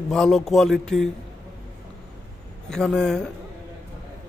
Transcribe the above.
ভালো কোয়ালিটি। এখানে।